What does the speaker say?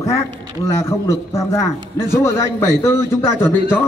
Khác là không được tham gia. Nên số báo danh 74 chúng ta chuẩn bị chó.